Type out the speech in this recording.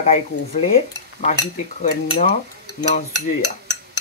Bagay ke w vle, m ajoute krèm nan nan ze a.